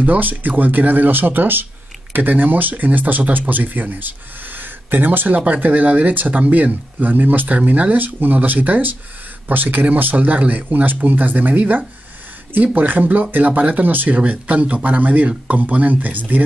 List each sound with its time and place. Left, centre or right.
0.0 s speech: right